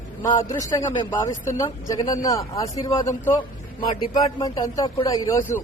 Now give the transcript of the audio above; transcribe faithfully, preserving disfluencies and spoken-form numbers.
మా అదృష్టంగా మేము భావిస్తున్నాం. జగనన్న ఆశీర్వాదంతో మా డిపార్ట్మెంట్ అంతా కూడా ఈరోజు.